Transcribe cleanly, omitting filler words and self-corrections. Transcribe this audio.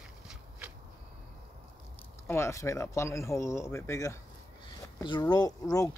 I might have to make that planting hole a little bit bigger. There's a rogue